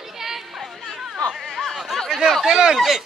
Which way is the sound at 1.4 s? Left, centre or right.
Centre.